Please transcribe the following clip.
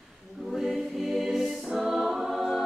With his song.